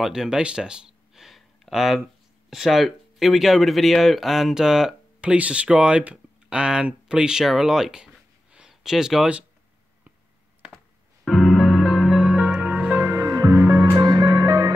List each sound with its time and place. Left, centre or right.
0.0 s a sound: centre
2.5 s speech: centre
11.2 s music: centre
13.1 s music: right
13.9 s music: right